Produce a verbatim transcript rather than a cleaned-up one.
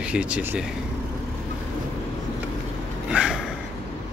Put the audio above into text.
Хийж илээ.